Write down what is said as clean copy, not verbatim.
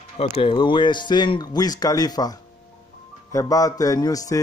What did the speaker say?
Okay, we will sing Wiz Khalifa about a new.